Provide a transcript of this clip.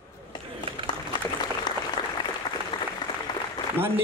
मान्य।